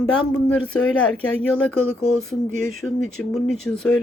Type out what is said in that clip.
Ben bunları söylerken yalakalık olsun diye şunun için bunun için.